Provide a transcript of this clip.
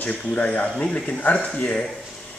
मुझे पूरा याद नहीं, लेकिन अर्थ ये है।